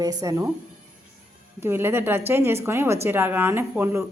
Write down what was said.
వేసాను. ఇంక వీళ్ళైతే డ్రెస్ చేంజ్ చేసుకొని వచ్చి రాగానే ఫోన్లు.